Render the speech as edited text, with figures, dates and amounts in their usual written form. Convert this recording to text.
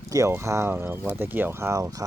เกี่ยวข้าวนะครับ ว่าจะเกี่ยวข้าว